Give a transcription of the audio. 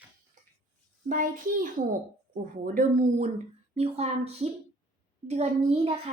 ใบที่ 6 โอ้โห The Moon มีความคิด เดือนนี้นะคะ